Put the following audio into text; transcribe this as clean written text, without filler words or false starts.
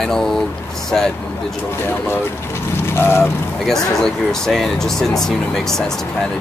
Vinyl set and digital download. I guess because, like you were saying, it just didn't seem to make sense to kind of